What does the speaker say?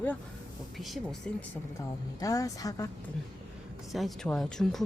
높이 15cm 정도 나옵니다. 사각분 사이즈 좋아요. 중품.